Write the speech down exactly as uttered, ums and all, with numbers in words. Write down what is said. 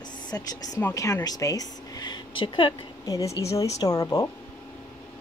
Such small counter space to cook, it is easily storable.